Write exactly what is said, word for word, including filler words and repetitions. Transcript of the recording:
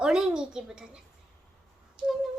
어린이집을 다녔어요.